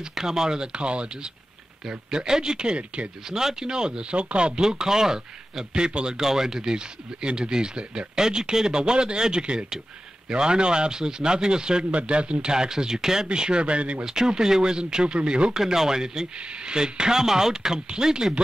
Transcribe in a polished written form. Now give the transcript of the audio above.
Come out of the colleges. They're educated kids. It's not, you know, the so-called blue-collar people that go into these. They're educated, but what are they educated to? There are no absolutes. Nothing is certain but death and taxes. You can't be sure of anything. What's true for you isn't true for me. Who can know anything? They come out completely